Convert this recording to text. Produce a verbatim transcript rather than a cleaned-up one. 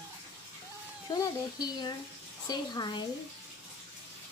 Tsunade here. Say hi.